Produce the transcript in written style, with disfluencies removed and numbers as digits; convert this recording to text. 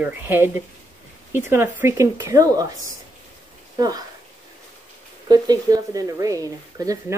Your head. He's gonna freaking kill us. Ugh. Good thing he left it in the rain, because if not,